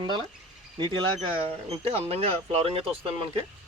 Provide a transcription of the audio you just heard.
ఉండాలి. నీట్గా ఇలాగా ఉంటే అందంగా ఫ్లవరింగ్ అయితే వస్తుంది మనకి.